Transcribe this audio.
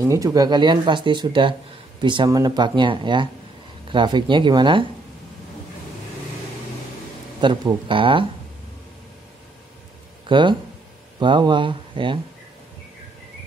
Ini juga kalian pasti sudah bisa menebaknya ya. Grafiknya gimana? Terbuka ke bawah ya.